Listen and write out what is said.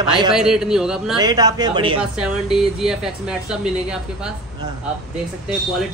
Hi fi rate नहीं होगा अपना। रेट आपके बढ़िया। पास 7D, GFX mat सब मिलेंगे आपके पास। हाँ। आप देख सकते हैं क्वालिटी।